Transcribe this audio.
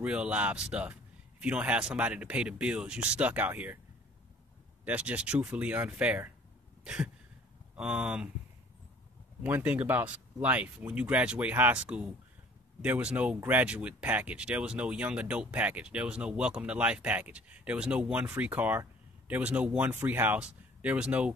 Real live stuff. If you don't have somebody to pay the bills, you stuck out here. That's just truthfully unfair. One thing about life, when you graduate high school, there was no graduate package. There was no young adult package. There was no welcome to life package. There was no one free car. There was no one free house. There was no